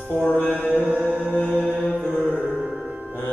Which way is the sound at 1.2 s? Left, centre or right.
Left.